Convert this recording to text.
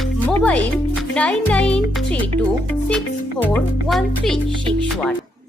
Mobile 9932641361।